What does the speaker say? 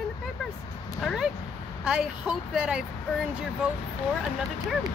In the papers. All right. I hope that I've earned your vote for another term.